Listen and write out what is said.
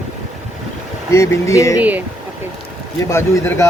ये बिंदी है. बिंदी है, ओके. ये बाजू इधर का.